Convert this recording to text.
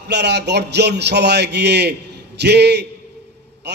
আপনারা গর্জন সভায় গিয়ে যে।